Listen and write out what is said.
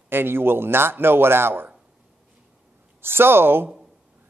and you will not know what hour. So